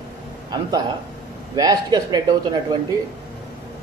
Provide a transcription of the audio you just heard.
అంత వ్యాస్ట్గా స్ప్రెడ్ అవుతున్నటువంటి.